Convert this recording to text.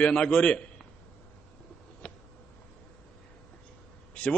На горе.